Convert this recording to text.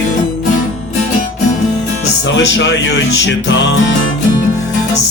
Залишаючи там.